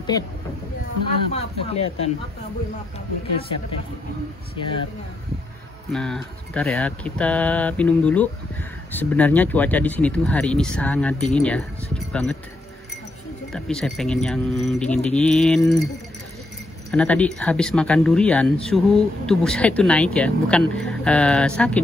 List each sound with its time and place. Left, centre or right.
1.3 s speech: left
4.6 s speech: centre
5.9 s speech: centre
13.5 s speech: centre
16.9 s speech: centre